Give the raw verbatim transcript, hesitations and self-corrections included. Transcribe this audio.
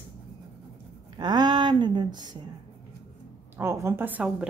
Ai, meu Deus do céu. Ó, vamos passar o branco.